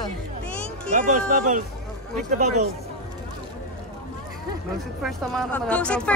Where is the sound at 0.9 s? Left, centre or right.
Right.